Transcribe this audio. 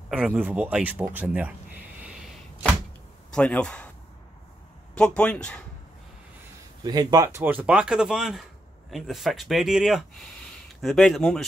A removable ice box in there. Plenty of plug points. We head back towards the back of the van, into the fixed bed area. Now the bed at the moment is